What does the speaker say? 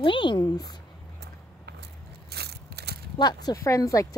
Wings. Lots of friends like to